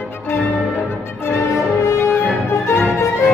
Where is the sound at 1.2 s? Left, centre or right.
Left.